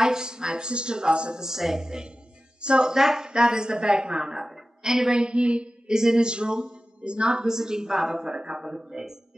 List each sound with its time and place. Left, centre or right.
0.0 s a man's voice: right
1.4 s speech: centre
2.6 s a woman's voice: right
2.9 s a woman's voice: centre
4.8 s speech: centre
5.1 s a woman's voice: right
5.9 s a woman's voice: right
7.4 s a woman's voice: centre
8.4 s a woman's voice: right
8.6 s speech: right